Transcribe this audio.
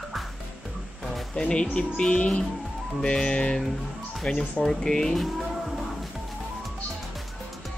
1080p, and then ganyan 4K.